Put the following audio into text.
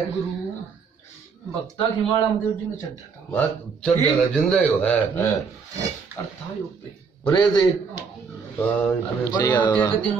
गुरु भक्ता की माला में देव जी ने चढ़ा था। चढ़ जिंदा ही हो है। और था यो पे। प्रेत ही। हाँ, सही है। दिन।